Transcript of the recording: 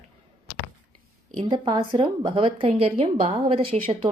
இந்த பாசுரம் பகவத் கைங்கரியம், பாகவத சேஷத்துவம்.